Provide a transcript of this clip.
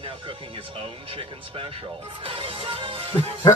Now cooking his own chicken special.